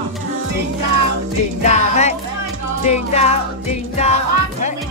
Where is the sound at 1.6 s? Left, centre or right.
Centre.